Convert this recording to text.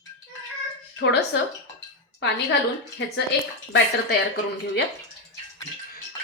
थोडंसं पाणी घालून ह्याचं एक बॅटर तयार करून घेऊयात.